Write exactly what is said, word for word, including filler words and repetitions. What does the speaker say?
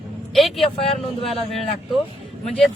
एक F I R नोंदवायला वेळ लागतो. म्हणजे.